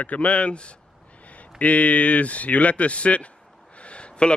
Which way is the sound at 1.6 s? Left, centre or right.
Left.